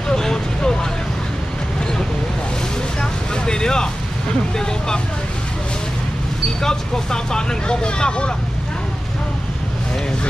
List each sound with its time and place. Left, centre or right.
0.1 s vehicle: centre
3.0 s vehicle: centre
4.6 s speech: centre
6.6 s speech: centre